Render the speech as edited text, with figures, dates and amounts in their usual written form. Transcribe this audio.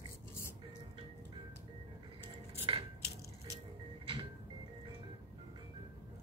(no speech)